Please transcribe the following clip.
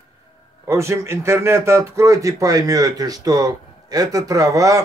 В общем, интернет откройте, поймете, что эта трава.